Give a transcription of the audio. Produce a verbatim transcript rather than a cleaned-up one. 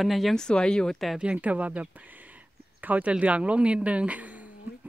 เนี่ยยังสวยอยู่แต่เพียงแต่ว่าแบบ เขาจะเหลืองลงนิดนึง